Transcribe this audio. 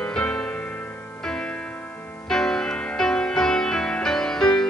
(no speech)